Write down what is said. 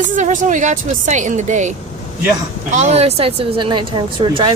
This is the first time we got to a site in the day. Yeah. All other sites it was at nighttime because we were driving.